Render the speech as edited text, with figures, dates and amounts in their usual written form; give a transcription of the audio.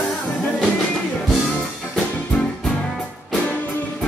Today.